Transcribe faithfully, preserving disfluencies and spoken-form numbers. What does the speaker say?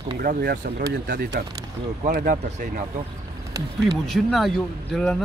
Grado, ja sam rođen tad i tad. Quale data sei nato? Il primo gennaio dell'anno.